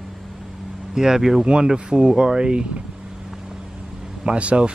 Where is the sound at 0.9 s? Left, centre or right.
Centre.